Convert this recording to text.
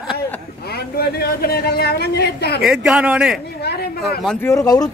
ආණ්ඩුව නියෝජනය කරලා ආව නම් ඒත් ගහනවා. ඒත් ගහනවනේ. අනිවාර්යෙන්ම. මන්ත්‍රීවරු කවුරුත්.